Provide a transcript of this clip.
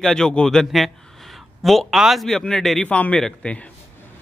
का जो गोधन है वो आज भी अपने डेयरी फार्म में रखते हैं।